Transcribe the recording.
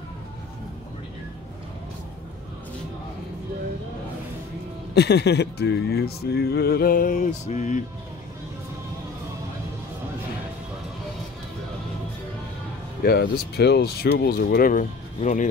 Do you see what I see? Yeah, just pills, chewables, or whatever. We don't need